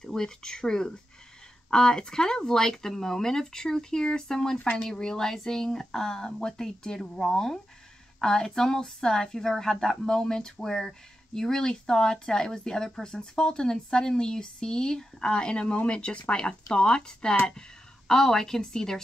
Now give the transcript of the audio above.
With truth. It's kind of like the moment of truth here. Someone finally realizing what they did wrong. It's almost, if you've ever had that moment where you really thought it was the other person's fault, and then suddenly you see in a moment just by a thought that, oh, I can see their